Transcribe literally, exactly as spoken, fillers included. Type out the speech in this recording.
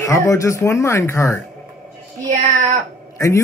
How about just one minecart? Yeah. And you.